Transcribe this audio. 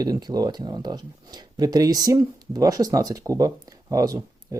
1 кВт навантаження. При 3,7 2,16 куба газу.